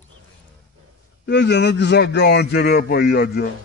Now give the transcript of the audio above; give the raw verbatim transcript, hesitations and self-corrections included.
ये जना किसा आगे आन चढ़िया भाई अज।